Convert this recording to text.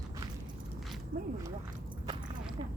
ไม่รู้อะ